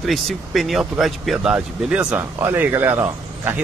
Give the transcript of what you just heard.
35 Peninha Alto Gás de Piedade, beleza? Olha aí, galera, ó.